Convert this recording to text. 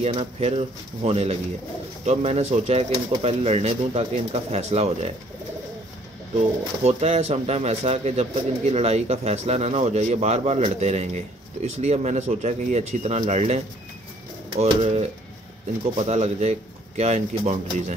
है ना, फिर होने लगी है। तो अब मैंने सोचा है कि इनको पहले लड़ने दूं ताकि इनका फ़ैसला हो जाए। तो होता है समटाइम ऐसा कि जब तक इनकी लड़ाई का फ़ैसला ना हो जाए, ये बार बार लड़ते रहेंगे। तो इसलिए अब मैंने सोचा कि ये अच्छी तरह लड़ लें और इनको पता लग जाए क्या इनकी बाउंड्रीज़ हैं।